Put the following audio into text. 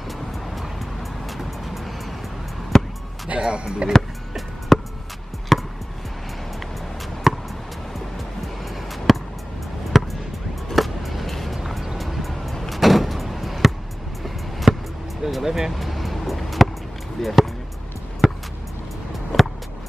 That I can do it. Your left hand? Yeah.